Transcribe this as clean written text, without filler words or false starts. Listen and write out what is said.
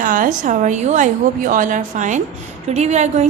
Class, how are you? I hope you all are fine. Today we are going